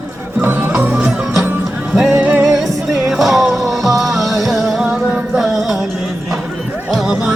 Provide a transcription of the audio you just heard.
Teslim olma yanımda. Aman.